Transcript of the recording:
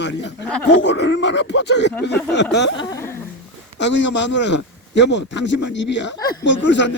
말이야. 그걸 얼마나 포착해. 아, 그러니까 마누라가 여보 당신만 입이야? 뭐 그래서 안.